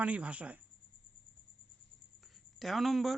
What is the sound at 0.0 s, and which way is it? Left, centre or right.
Speech, centre.